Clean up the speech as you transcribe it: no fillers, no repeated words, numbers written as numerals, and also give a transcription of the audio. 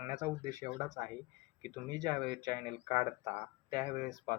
सांगण्याचा उद्देश एवढाच आहे की तुम्ही ज्यावेळेस चॅनल काढता त्यावेळेसपासून.